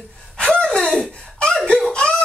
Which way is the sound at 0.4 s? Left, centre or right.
Centre.